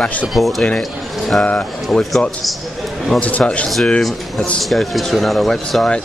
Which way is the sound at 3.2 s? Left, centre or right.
Left.